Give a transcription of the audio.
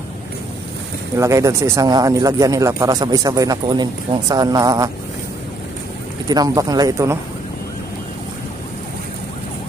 Nilagay doon sa isang nilagyan nila para sabay-sabay na kunin kung saan na itinambak nila ito, no.